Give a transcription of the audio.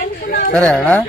ಸರಿ ಅಣ್ಣ.